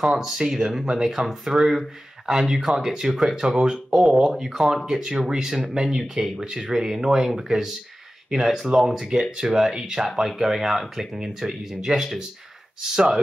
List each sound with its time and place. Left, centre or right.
0.1 s speech: centre
1.2 s speech: right
1.6 s speech: centre